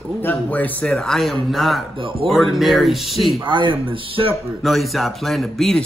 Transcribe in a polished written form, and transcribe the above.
That boy said, I am not the ordinary sheep. I am the shepherd. No, he said, I plan to be the